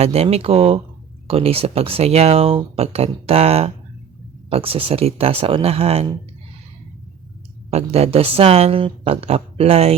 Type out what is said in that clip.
Akademiko, kundi sa pagsayaw, pagkanta, pagsasalita sa unahan, pagdadasal, pag-apply.